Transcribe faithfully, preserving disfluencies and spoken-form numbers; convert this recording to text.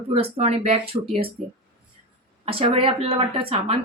भरपूर असतो आणि बॅग छोटी असते. अशा वेळी आपल्याला वाटतं सामान.